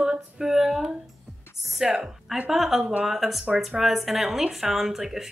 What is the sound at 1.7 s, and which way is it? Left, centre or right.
Music, centre.